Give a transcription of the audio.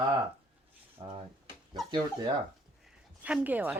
아, 몇 개월 때야? 3개월.